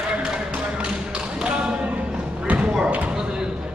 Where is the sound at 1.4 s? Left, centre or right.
Right.